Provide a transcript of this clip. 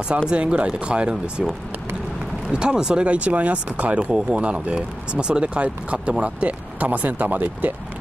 3000円ぐらいで買えるんですよ。多分それが一番安く買える方法なので、それで買ってもらって、多摩センターまで行って。